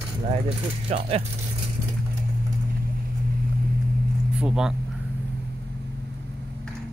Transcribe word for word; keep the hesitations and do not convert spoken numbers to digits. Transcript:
来的不少呀。富邦。